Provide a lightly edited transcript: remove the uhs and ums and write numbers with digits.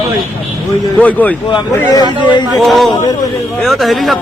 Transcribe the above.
কই কই? ও, এ তো হেলিকপ্টার।